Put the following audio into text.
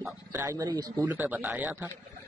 Primary school पे बताया था।